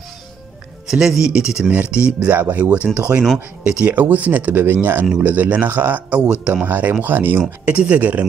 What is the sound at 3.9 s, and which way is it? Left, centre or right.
A man's voice, right.